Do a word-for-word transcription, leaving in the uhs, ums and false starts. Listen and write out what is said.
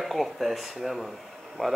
Acontece, né, mano?